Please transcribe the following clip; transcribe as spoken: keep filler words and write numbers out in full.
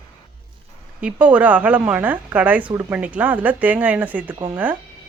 இப்போ ஒரு அகலமான கடாய் சூடு பண்ணிக்கலாம். அதில் தேங்காய் எண்ணெய் சேர்த்துக்கோங்க.